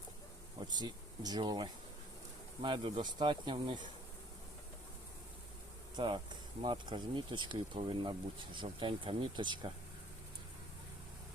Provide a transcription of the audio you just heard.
Оці бджоли. Меду достатньо в них. Так, матка з міточкою повинна бути, жовтенька міточка.